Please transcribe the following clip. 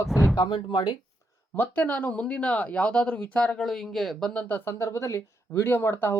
ಬಾಕ್ಸಲ್ಲಿ ಕಾಮೆಂಟ್ ಮಾಡಿ. ಮತ್ತೆ ನಾನು ಮುಂದಿನ ಯಾವುದಾದ್ರೂ ವಿಚಾರಗಳು ಹಿಂಗೆ ಬಂದಂಥ ಸಂದರ್ಭದಲ್ಲಿ ವಿಡಿಯೋ ಮಾಡ್ತಾ.